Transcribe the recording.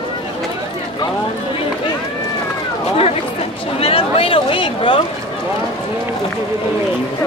Jimena's wearing a wig, bro.